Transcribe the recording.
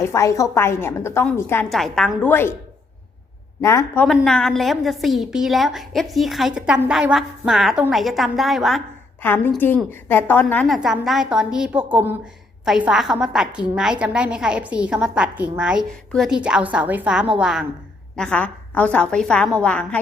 ไฟเข้าไปเนี่ยมันจะต้องมีการจ่ายตังค์ด้วย นะเพราะมันนานแล้วมันจะ4 ปีแล้ว FC ใครจะจำได้วะหมาตรงไหนจะจำได้วะถามจริงๆ แต่ตอนนั้นน่ะจำได้ตอนที่พวกกรมไฟฟ้าเขามาตัดกิ่งไม้จำได้ไหมคะ FC เขามาตัดกิ่งไม้เพื่อที่จะเอาเสาไฟฟ้ามาวางนะคะ เอาเสาไฟฟ้ามาวางให้